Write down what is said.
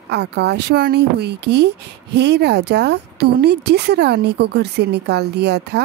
आकाशवाणी हुई कि हे राजा, तूने जिस रानी को घर से निकाल दिया था।